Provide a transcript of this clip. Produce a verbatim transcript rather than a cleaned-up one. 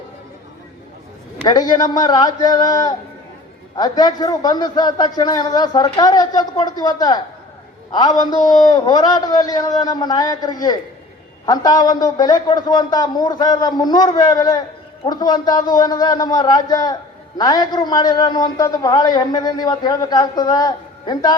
ಕಡೆಗೆ ನಮ್ಮ ರಾಜ್ಯದ ಅಧ್ಯಕ್ಷರು ಬಂದ ಸ- ತಕ್ಷಣ ಏನದ ಸರ್ಕಾರ ಎಚ್ಚೆತ್ತು ಕೊಡ್ತೀವತ್ತ. ಆ ಒಂದು ಹೋರಾಟದಲ್ಲಿ ಏನದ ನಮ್ಮ ನಾಯಕರಿಗೆ ಅಂತ ಒಂದು ಬೆಲೆ ಕೊಡಿಸುವಂತ ಮೂರು ಸಾವಿರದ ಮುನ್ನೂರು ಬೆಲೆ ಕೊಡಿಸುವಂತದ್ದು ಏನದ ನಮ್ಮ ರಾಜ್ಯ ನಾಯಕರು ಮಾಡಿರ ಅನ್ನುವಂಥದ್ದು ಬಹಳ ಹೆಮ್ಮೆಯಿಂದ ಇವತ್ತು ಹೇಳ್ಬೇಕಾಗ್ತದ. ಇಂಥ.